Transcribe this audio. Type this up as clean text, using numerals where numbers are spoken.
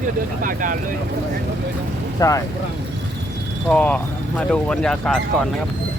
เดินที่ปากด่านเลย ใช่ ก็มาดูบรรยากาศก่อนนะครับ